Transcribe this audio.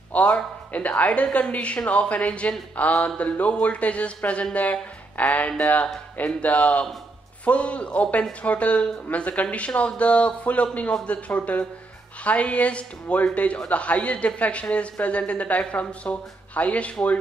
Or in the idle condition of an engine, the low voltage is present there, and in the full open throttle, means the condition of the full opening of the throttle, highest voltage or the highest deflection is present in the diaphragm, so highest